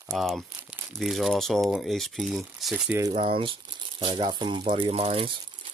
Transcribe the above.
These are also HP 68 rounds that I got from a buddy of mine.